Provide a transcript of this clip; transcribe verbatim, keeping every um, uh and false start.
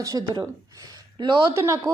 చూతురు. లోతునకు.